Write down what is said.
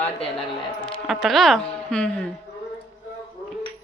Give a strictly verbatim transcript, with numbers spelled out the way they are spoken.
द्यायला लागलाय आता. आता का? हम्म, हम्म.